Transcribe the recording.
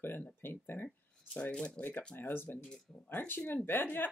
Put in the paint thinner so I wouldn't wake up my husband. He'd go, "Aren't you in bed yet?"